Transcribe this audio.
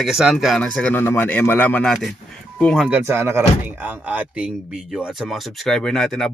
Taga saan ka, nang sa ganun naman eh malaman natin kung hanggang saan nakarating ang ating video. At sa mga subscriber natin na